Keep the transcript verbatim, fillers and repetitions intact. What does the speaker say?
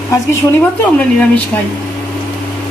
আজকে শনিবার তো আমরা নিরামিষ খাই।